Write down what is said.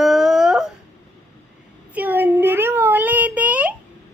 ചുന്ദരി മോളെ ഇത്.